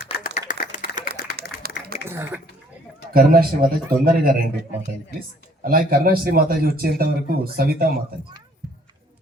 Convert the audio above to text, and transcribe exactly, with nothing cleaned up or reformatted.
కరుణాశ్రీ మాతాజీ తొందరగా రండి మాతాజీ ప్లీజ్. అలాగే కరుణాశ్రీ మాతాజీ వచ్చేంత వరకు సవితా మాతాజీ.